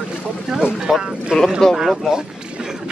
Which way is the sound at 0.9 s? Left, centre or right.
Right.